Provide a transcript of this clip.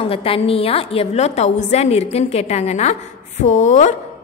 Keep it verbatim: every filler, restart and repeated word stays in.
அவங்க தனியாக எவ்வளோ தௌசண்ட் இருக்குன்னு கேட்டாங்கன்னா ஃபோர்.